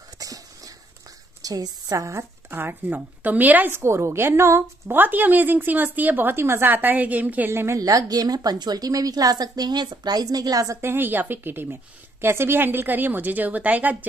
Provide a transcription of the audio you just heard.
6 7 8 9। तो मेरा स्कोर हो गया 9। बहुत ही अमेजिंग सी मस्ती है, बहुत ही मजा आता है गेम खेलने में। लक गेम है, पंचुअलिटी में भी खिला सकते हैं, सरप्राइज में खिला सकते हैं या फिर किटी में। कैसे भी हैंडल करिए मुझे जरूर बताएगा।